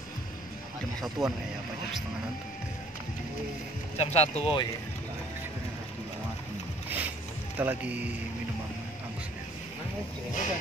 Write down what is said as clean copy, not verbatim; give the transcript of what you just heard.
Jam 1-an kayaknya, apa jam 12.30 gitu ya. Jadi Jam 1, oh iya. Kita lagi minum anggus ya.